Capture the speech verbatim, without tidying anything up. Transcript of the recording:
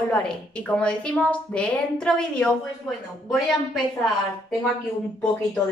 Lo haré. Y como decimos, dentro vídeo. Pues bueno, voy a empezar. Tengo aquí un poquito de